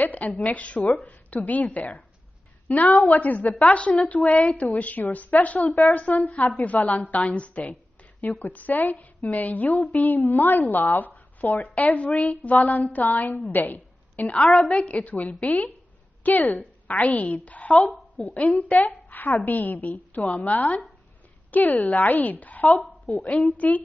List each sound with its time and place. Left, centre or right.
0.0 s a woman's voice: left
11.6 s a woman's voice: left
12.5 s a woman's voice: left